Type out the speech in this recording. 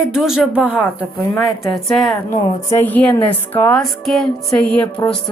Дуже багато, розумієте, це, ну, це є не сказки, це є просто.